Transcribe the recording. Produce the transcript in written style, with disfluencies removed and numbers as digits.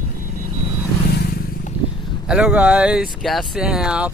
Hello guys, कैसे हैं आप?